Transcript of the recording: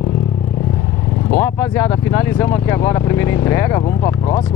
Bom, rapaziada, finalizamos aqui agora a primeira entrega. Vamos pra próxima.